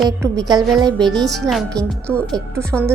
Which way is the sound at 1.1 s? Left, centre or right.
Centre.